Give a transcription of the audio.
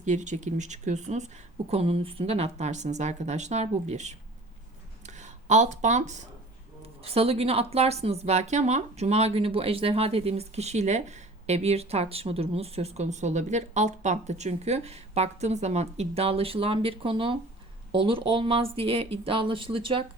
Geri çekilmiş çıkıyorsunuz. Bu konunun üstünden atlarsınız arkadaşlar. Bu bir. Alt bant salı günü atlarsınız belki ama cuma günü bu ejderha dediğimiz kişiyle bir tartışma durumunuz söz konusu olabilir. Alt bantta çünkü baktığım zaman iddialaşılan bir konu, olur olmaz diye iddialaşılacak.